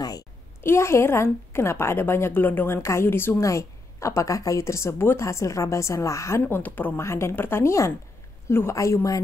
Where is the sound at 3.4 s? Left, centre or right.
Left.